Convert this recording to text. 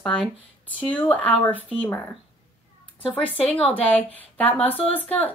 Spine to our femur. So if we're sitting all day, that muscle is